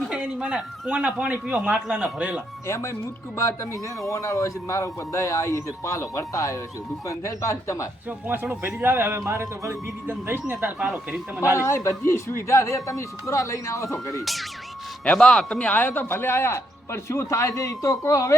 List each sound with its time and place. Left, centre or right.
0.1 s speech: centre
2.6 s speech: left
8.3 s speech: right
10.1 s speech: right
10.8 s speech: centre
11.6 s speech: left
15.0 s speech: centre; by 18.3 s left